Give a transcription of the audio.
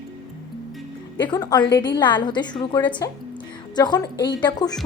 দেখুন অলরেডি লাল হতে শুরু করেছে। যখন এইটা খুব